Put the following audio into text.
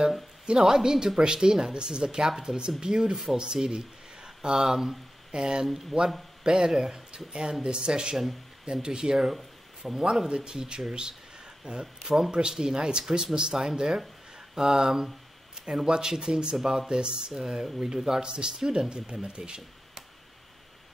You know, I've been to Pristina. This is the capital. It's a beautiful city. And what better to end this session than to hear from one of the teachers from Pristina. It's Christmas time there. And what she thinks about this with regards to student implementation.